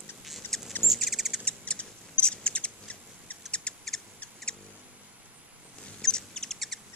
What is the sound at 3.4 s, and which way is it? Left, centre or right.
Owl, left.